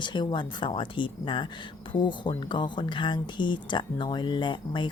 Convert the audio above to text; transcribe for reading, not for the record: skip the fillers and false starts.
ใช่วันเสาร์อาทิตย์นะ ผู้คนก็ค่อนข้างที่จะน้อยและไม่